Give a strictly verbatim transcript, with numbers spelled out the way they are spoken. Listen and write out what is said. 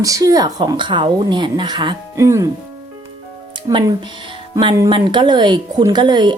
เชื่อของเขาเนี่ยนะคะ อืม มัน มัน มันก็เลยคุณก็เลย